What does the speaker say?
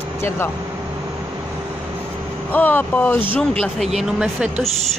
Και εδώ. Από ζούγκλα θα γίνουμε φέτος.